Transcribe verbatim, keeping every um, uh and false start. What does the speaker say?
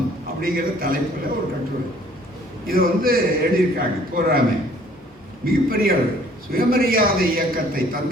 அப்படிங்கிற தலைப்பில் ஒரு கட்டுரை இதை வந்து எழுதியிருக்காங்க. போராமே மிகப்பெரிய அளவு சுயமரியாதை இயக்கத்தை தந்தை.